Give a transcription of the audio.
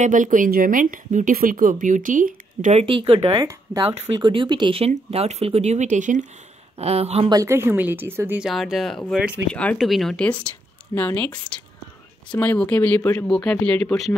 Enjoyment, ब्युटिफुलको beauty, डर्टीको dirt, डाउटफुलको ड्युबिटेसन, हम्बलको humility. So these are the words which are to be noticed. Now next, so मैले vocabulary पोर्सनमा।